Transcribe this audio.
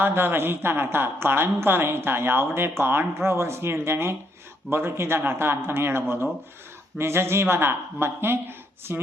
ವಿವಾದರಹಿತ ನಟ, ಕಳಂಕರಹಿತ, ಯಾವುದೇ ಕಾಂಟ್ರವರ್ಸಿ ಇಲ್ಲದೇ ಬದುಕಿದ ನಟ ಅಂತಲೇ ಹೇಳ್ಬೋದು. ನಿಜ ಜೀವನ ಮತ್ತು.